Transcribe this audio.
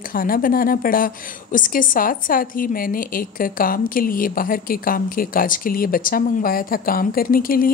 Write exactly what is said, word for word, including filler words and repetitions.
खाना बनाना पड़ा। उसके साथ साथ ही मैंने एक काम के लिए, बाहर के काम के काज के लिए बच्चा मंगवाया था काम करने के लिए।